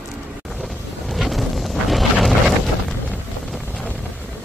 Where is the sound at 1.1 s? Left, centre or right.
Centre.